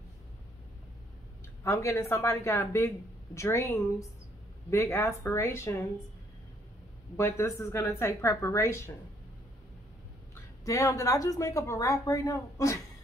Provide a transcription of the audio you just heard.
I'm getting somebody got big dreams, big aspirations, but this is going to take preparation. Damn, did I just make up a rap right now?